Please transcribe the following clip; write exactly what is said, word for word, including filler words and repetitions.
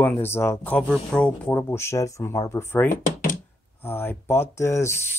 On this uh, CoverPro portable shed from Harbor Freight. Uh, I bought this.